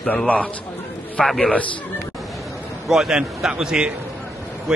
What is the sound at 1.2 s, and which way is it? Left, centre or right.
Speech, centre.